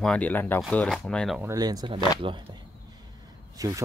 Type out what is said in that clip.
Hoa địa lan đào cơ đây, hôm nay nó cũng đã lên rất là đẹp rồi. Đây. Chiều.